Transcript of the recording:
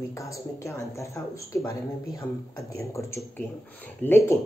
विकास में क्या अंतर था उसके बारे में भी हम अध्ययन कर चुके हैं। लेकिन।